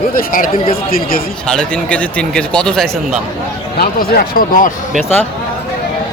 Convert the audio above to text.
3.5 KG, 3 KG. 3.5 KG, 3 KG. কত চাইছেন দাম? দাম তো আছে 110। বেচা?